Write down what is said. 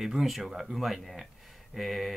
文章がうまいね。